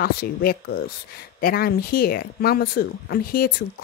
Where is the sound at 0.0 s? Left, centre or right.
Left.